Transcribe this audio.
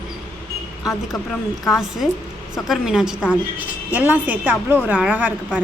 அதுக்கப்புறம் காசு, சொக்கர் மீனாட்சி தாலி எல்லாம் சேர்த்து அவ்வளோ ஒரு அழகாக இருக்குது பாருங்கள்.